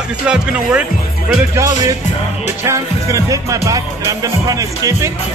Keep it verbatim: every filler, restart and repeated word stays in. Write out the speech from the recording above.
This is how it's gonna work. Brother Javed, the champ, is gonna take my back and I'm gonna try to escape it.